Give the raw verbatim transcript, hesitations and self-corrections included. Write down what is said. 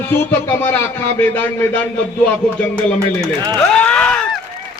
તો તમારા આખા મેદાન મેદાન બધું આખું જંગલ અમે લઈ લેશું.